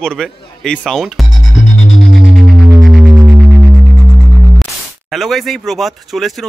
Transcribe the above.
করবে এই sound. Hello guys, এই প্রভাত চলে এসেছি।